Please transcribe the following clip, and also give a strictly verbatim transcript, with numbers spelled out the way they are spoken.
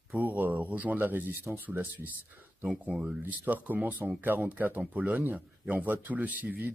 pour euh, rejoindre la résistance ou la Suisse. Donc on- l'histoire commence en quarante-quatre en Pologne et on voit tout le suivi.